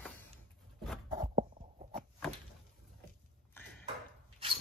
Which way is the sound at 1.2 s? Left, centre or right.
Centre.